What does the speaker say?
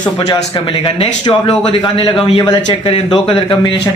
150 का मिलेगा। नेक्स्ट जो आप लोगों को दिखाने लगा हूँ ये वाला चेक करें, दो कलर कॉम्बिनेशन।